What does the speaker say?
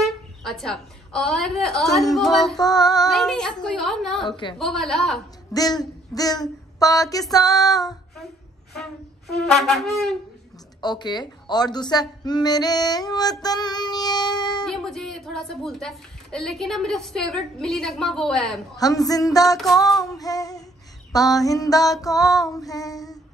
अच्छा, और वो वाला नहीं, अब कोई और ना। Okay. वो वाला। दिल दिल पाकिस्तान। ओके, और दूसरा मेरे वतन ये। ये मुझे थोड़ा सा भूलता है, लेकिन ना मेरा फेवरेट मिली नगमा वो है। हम जिंदा कौम है, पाइंदा कौम है।